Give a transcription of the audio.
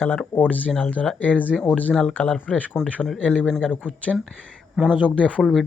Colour original. যারা এর যে original colour fresh কন্ডিশনের 11 গাড়ি খুঁজছেন, মনোযোগ দিয়ে ফুল।